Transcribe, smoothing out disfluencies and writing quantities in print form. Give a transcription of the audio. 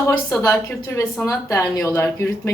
Hoş Sada Kültür ve Sanat Derneği olarak yürütmek.